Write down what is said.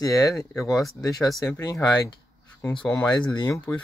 Eu gosto de deixar sempre em high, fica um som mais limpo e